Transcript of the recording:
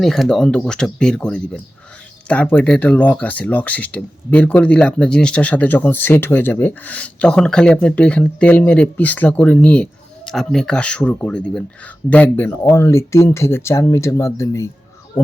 এখান থেকে অন্ধকোষটা বের করে দিবেন। তারপর এটা একটা লক আছে, লক সিস্টেম বের করে দিলে আপনার জিনিসটার সাথে যখন সেট হয়ে যাবে তখন খালি আপনি একটু এখানে তেল মেরে পিছলা করে নিয়ে আপনি কাজ শুরু করে দিবেন। দেখবেন অনলি 3 থেকে 4 মিনিটের মাধ্যমেই।